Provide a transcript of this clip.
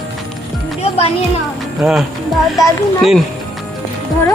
Video বানিয়ে নাও। হ্যাঁ। দাদু না। নিন। ধরো।